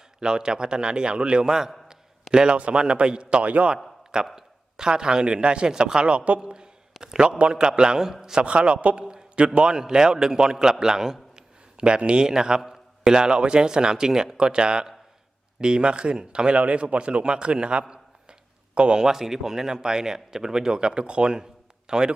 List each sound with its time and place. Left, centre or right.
0.2 s a man's voice: centre
3.4 s a man's voice: right
4.4 s speech: centre
6.4 s a sound: right
7.3 s a man's voice: right
8.4 s a man's voice: right
9.0 s a sound: right
9.6 s speech: centre
11.8 s a man's voice: right
16.6 s a man's voice: right
17.8 s a sound: right
19.0 s speech: centre